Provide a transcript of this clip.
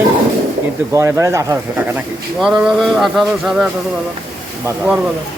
কিন্তু গড়ে বেড়ে 1800 টাকা নাকি? গড়ে বাজার 18, 18.5 বাজার। বাজার। গড় বাজার।